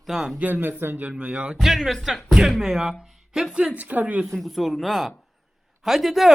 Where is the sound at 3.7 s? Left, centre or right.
Right.